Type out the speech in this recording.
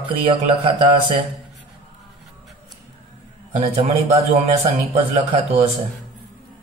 પ્રક્રિયક લખાતા હશે અને જમણી બાજુ હંમેશા નિપજ લખાતું હશે.